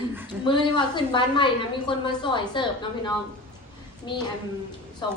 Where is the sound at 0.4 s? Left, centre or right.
Centre.